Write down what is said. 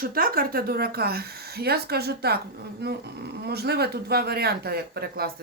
Що та карта дурака, я скажу так, ну, можливо, тут два варіанти, як перекласти.